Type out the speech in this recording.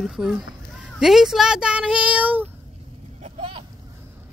Beautiful. Did he slide down the hill?